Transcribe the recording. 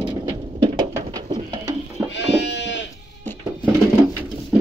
(no speech)